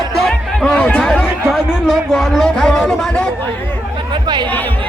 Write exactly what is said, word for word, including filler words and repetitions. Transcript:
เด็ก โอ้ชายนิดชายนิดลงก่อนลงก่อน ใครลงมาเด็ก มันไปดีอย่างนี้